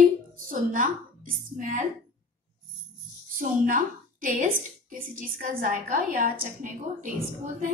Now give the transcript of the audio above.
सुनना, smell सूंघना, test किसी चीज़ का जायका या चखने को टेस्ट बोलते हैं।